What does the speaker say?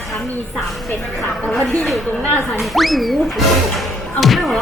นะคะมี3เป็ดค่ะ แต่ว่าที่อยู่ตรงหน้าสายคือหมู เอาไม่หัวเราะ